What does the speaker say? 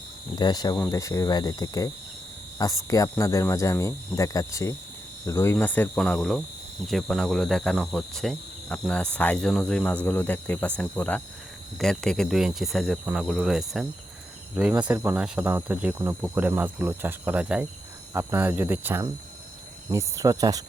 দেশ এবং দেশের বাইরে থেকে। আজকে আপনাদের মাঝে আমি দেখাচ্ছি রুই মাছের পোনাগুলো। যে পোনাগুলো দেখানো হচ্ছে, আপনারা সাইজ অনুযায়ী মাছগুলো দেখতেই পাচ্ছেন, পুরা 1.5 থেকে 2 ইঞ্চি সাইজের পোনাগুলো রয়েছেন। রুই মাছের পোনা সাধারণত যে কোনো পুকুরে মাছগুলো চাষ করা যায়। আপনারা যদি চান মিশ্র চাষ।